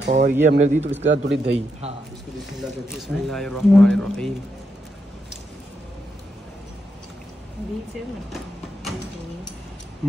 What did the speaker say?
और ये हमने दी तो इसके साथ थोड़ी दही। हाँ, इसको बिस्मिल्लाह करके। बिस्मिल्लाहिर्रहमानिर्रहीम।